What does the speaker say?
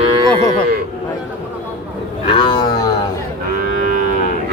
ও।